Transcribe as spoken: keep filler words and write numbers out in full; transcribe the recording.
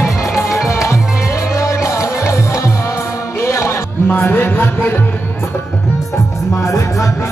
मारे खातिर, मारे खातिर।